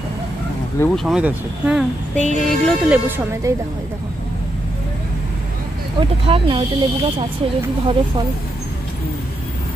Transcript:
লেবু সমেত আছে। হ্যাঁ, তো এইগুলো তো লেবু সমেত। এই দেখো, এই দেখো, ওইটা থাক না, ওইটা লেবু গাছ আছে, যদি ধরে ফল।